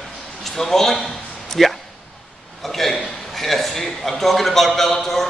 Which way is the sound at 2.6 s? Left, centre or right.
Centre.